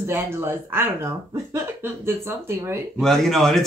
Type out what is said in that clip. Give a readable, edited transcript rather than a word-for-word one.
Vandalized. I don't know. Did something, right? Well, you know, and it's